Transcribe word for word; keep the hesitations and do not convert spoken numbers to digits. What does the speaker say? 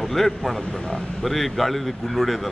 Late ಮಾಡೋದು ಬೇಡ, ಬರೀ ಗಾಳಿಲಿ ಗುಂಡೊಡೆಯೋದಲ್ಲ.